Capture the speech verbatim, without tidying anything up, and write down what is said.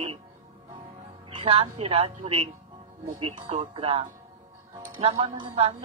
ಶಾಂತಿ ರಾಜರೇ, ನಿಮಗೆ ಸ್ತೋತ್ರ. ನಮ್ಮನ್ನು ನಿಮ್ಮ.